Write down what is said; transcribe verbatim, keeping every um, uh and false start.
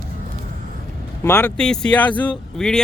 Maruti Ciaz VDI.